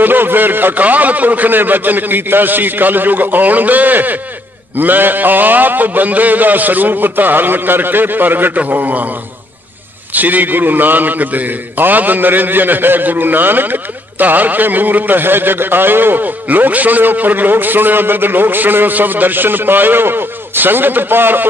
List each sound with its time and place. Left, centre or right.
0.0 s a man's voice: right
10.1 s a man's voice: right